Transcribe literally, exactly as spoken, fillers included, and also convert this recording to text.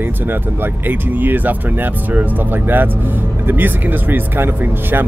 Internet and like eighteen years after Napster and stuff like that, the music industry is kind of in shambles.